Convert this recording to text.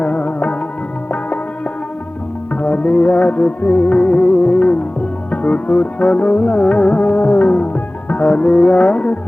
আলেয়ার প্রেম শুধু ছলনা, আলেয়ার।